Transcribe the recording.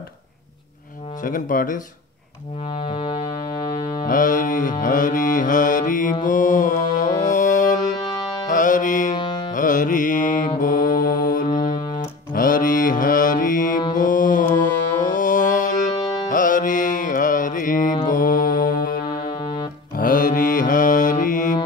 Second part is Hari Hari Hari Bol, Hari Hari Bol, Hari Hari Bol, Hari Hari Bol, Hari Hari.